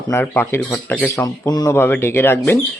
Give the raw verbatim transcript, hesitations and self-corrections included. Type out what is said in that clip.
আপনার পাখির ঘরটাকে সম্পূর্ণভাবে ঢেকে রাখবেন।